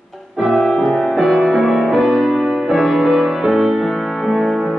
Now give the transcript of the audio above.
(no speech)